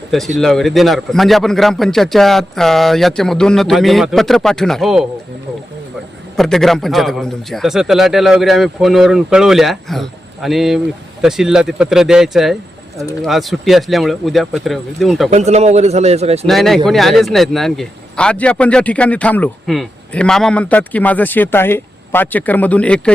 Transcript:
तहसीलला वगैरे देणार पत्र. म्हणजे आपण ग्रामपंचायतच्या याच्यामधून तुम्ही माध्यमातून. पत्र पाठवणार? हो. प्रत्येक ग्रामपंचायतीकडून तुमच्या. तसं तलाट्याला वगैरे आम्ही फोनवरून कळवल्या आणि तहसीलला ते पत्र द्यायचं आहे. आज सुट्टी असल्यामुळं उद्या पत्र वगैरे देऊन टाकू. पंचनामा वगैरे झाला याचा काही? नाही, कोणी आलेच नाहीत ना आणखी. आज जे आपण ज्या ठिकाणी थांबलो, हे मामा म्हणतात की माझं शेत आहे, 5 एकरमधून एक.